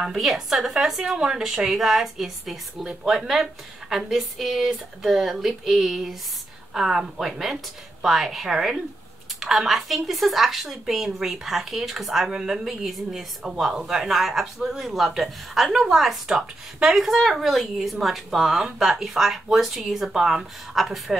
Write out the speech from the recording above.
But yeah, so the first thing I wanted to show you guys is this lip ointment, and this is the Lip Ease ointment by Herron. I think this has actually been repackaged because I remember using this a while ago and I absolutely loved it. I don't know why I stopped. Maybe because I don't really use much balm, but if I was to use a balm, I prefer